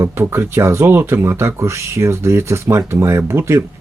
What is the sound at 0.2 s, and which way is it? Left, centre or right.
Speech, right.